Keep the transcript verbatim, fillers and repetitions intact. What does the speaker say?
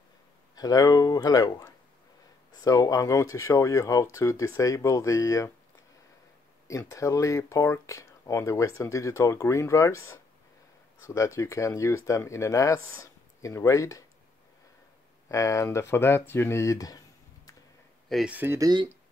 Hello, hello. So I'm going to show you how to disable the uh, IntelliPark on the Western Digital Green Drives so that you can use them in a N A S, in RAID. And for that you need a C D.